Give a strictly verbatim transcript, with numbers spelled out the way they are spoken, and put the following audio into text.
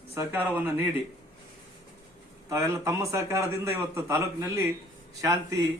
ಸಹಕಾರವನ್ನು ನೀಡಿ ತಾವೆಲ್ಲ ತಮ್ಮ ಸಹಕಾರದಿಂದ ಇವತ್ತು ತಾಲೂಕಿನಲ್ಲಿ ಶಾಂತಿ.